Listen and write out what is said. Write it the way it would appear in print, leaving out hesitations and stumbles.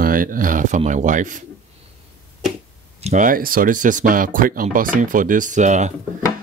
From my wife. Alright, so this is my quick unboxing for this.